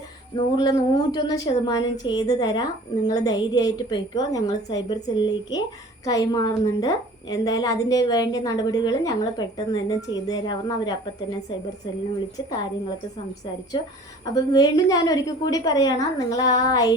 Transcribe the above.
100-ൽ 101% ചെയ്ത് തരാം. നിങ്ങൾ ധൈര്യമായിട്ട് പോയിക്കോ, ഞങ്ങൾ സൈബർ സെല്ലിലേക്ക് കൈമാറുന്നുണ്ട്. എന്തായാലും അതിന്റെ വേണ്ട നടപടികൾ ഞങ്ങൾ പെട്ടെന്ന് തന്നെ ചെയ്തു തരാമെന്ന് അവരപ്പം തന്നെ സൈബർ സെല്ലിനെ വിളിച്ച് കാര്യങ്ങളൊക്കെ സംസാരിച്ചു. അപ്പം വീണ്ടും ഞാൻ ഒരിക്കൽ കൂടി പറയുകയാണ്, നിങ്ങൾ ആ